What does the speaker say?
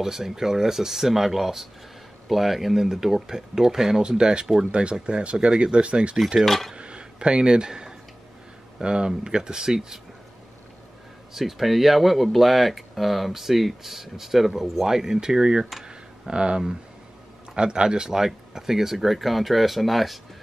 The same color. That's a semi-gloss black, and then the door panels and dashboard and things like that. So I got to get those things detailed, painted. Got the seats painted. Yeah, I went with black seats instead of a white interior. I think it's a great contrast, a nice